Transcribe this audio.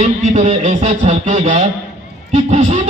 की तरह ऐसा छलकेगा कि खुशी।